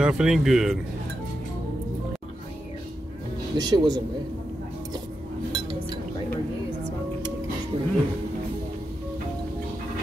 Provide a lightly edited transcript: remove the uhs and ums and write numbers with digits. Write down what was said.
If it ain't good. This shit wasn't bad. It's got great reviews. That's why It's pretty good.